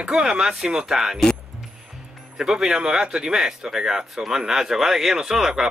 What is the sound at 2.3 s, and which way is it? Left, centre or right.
Speech, centre.